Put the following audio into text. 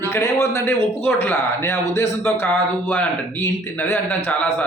ఇక్కడ ఏమవుతుందంటే ఒప్పుకోట్లా, నేను ఆ ఉద్దేశంతో కాదు అని అంటే నీ ఇంటి అదే అంటాను చాలా.